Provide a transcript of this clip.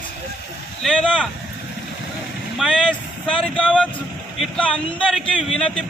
లేదా మహేష్ సార్ కావచ్చు, ఇట్లా అందరికీ వినతి.